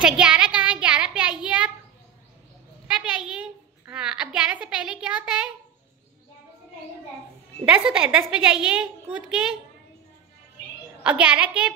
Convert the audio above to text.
अच्छा 11 कहाँ है? 11 पे आइए आप, 11 पे आइए। हाँ, अब 11 से पहले क्या होता है? 10 होता है। 10 पे जाइए कूद के। और 11 के।